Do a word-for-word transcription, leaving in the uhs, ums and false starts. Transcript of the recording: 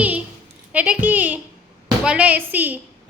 এটা কি বলো? এসি।